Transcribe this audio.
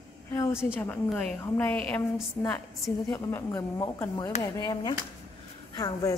Hello, xin chào mọi người. Hôm nay em lại xin giới thiệu với mọi người một mẫu cần mới về bên em nhé. Hàng về.